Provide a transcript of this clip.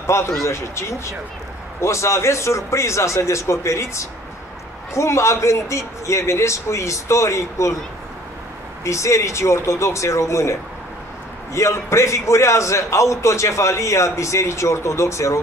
45, o să aveți surpriza să descoperiți cum a gândit Eminescu istoricul Bisericii Ortodoxe Române. El prefigurează autocefalia Bisericii Ortodoxe Române.